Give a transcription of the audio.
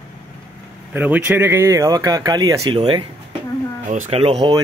Pero muy chévere que haya llegado acá a Cali, así lo es. A buscar los jóvenes.